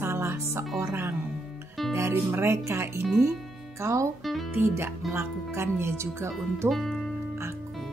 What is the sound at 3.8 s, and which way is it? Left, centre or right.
Speech, right.